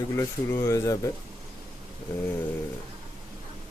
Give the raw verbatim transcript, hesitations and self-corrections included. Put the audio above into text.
এগুলো শুরু হয়ে যাবে।